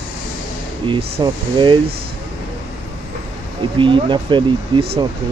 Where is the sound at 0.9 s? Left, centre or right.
Right.